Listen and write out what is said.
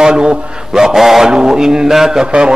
وقالوا إنا كفرنا.